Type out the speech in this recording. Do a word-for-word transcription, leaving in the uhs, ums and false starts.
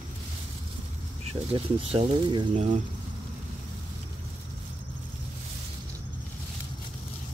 Should I get some celery or no?